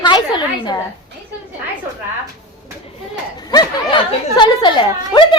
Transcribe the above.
Hi சொல்லு நீனு. சொல்லு சொல்லு. உளுந்து.